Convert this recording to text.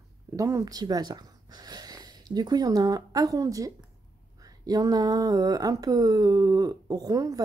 Dans mon petit bazar. Du coup, il y en a un arrondi. Il y en a un un peu rond, on va